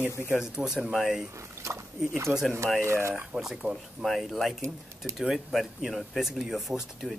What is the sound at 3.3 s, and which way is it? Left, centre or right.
Speech, centre.